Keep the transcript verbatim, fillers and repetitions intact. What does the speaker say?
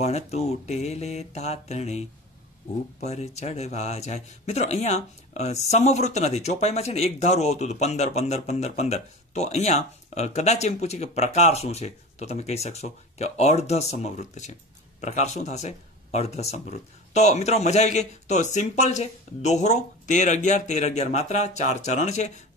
વણતું ટેલે તાતણે ઉપર ચડવા જાય. મિત્રો, અહીંયા સમવૃત્ત નથી. ચોપાઈમાં છે ને એક ધારું આવતું હતું, પંદર પંદર પંદર પંદર. તો અહીંયા કદાચ એમ પૂછે કે પ્રકાર શું છે, તો તમે કહી શકશો કે અર્ધ સમવૃત્ત છે. પ્રકાર શું થશે? અર્ધ સમવૃત્ત. તો મિત્રો, મજા આવી ગઈ. તો સિમ્પલ છે દોહરો, તેર અગિયાર તેર અગિયાર માત્રા, ચાર ચરણ છે.